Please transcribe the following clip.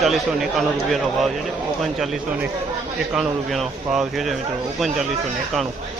3991 રૂપિયાનો ભાવ છે. 3991 રૂપિયાનો ભાવ છે મિત્રો, 3991.